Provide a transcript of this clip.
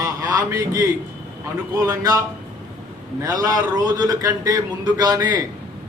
ఆ హామీకి అనుకూలంగా నెల రోజుల కంటే ముందుగానే.